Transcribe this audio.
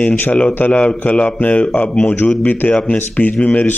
इंशाअल्लाह ताला कल आपने, आप मौजूद भी थे, आपने स्पीच भी मेरी।